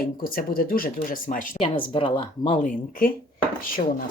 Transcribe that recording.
Це буде дуже-дуже смачно. Я назбирала малинки. Що у нас?